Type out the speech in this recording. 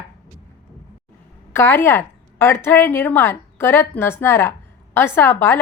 कार्यात अडथळे निर्माण करत नसणारा असा बालक.